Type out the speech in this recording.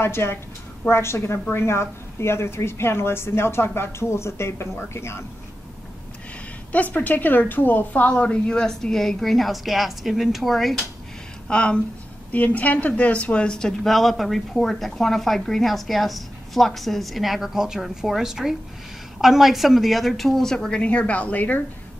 Project, we're actually going to bring up the other three panelists and they'll talk about tools that they've been working on. This particular tool followed a USDA greenhouse gas inventory. The intent of this was to develop a report that quantified greenhouse gas fluxes in agriculture and forestry. Unlike some of the other tools that we're going to hear about later,